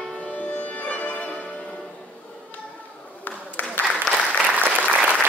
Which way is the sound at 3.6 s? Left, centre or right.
Left.